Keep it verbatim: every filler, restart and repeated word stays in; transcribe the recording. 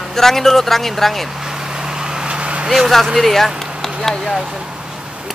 Terangin dulu, terangin, terangin. Ini usaha sendiri ya? Iya, iya.